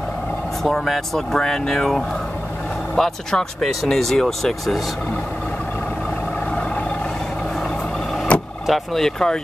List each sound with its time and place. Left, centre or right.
0.7 s speech: centre
8.3 s vehicle: centre
8.6 s speech: centre